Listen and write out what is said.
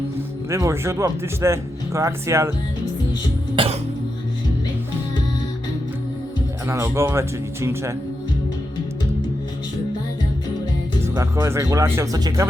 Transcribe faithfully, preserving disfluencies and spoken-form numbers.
Wybór źródła optyczne, koaksjal, analogowe, czyli cincze. Słuchawkowe z regulacją. Co ciekawe,